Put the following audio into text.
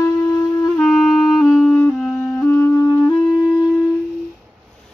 (no speech)